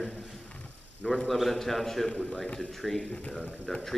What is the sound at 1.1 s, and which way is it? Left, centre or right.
Speech, centre.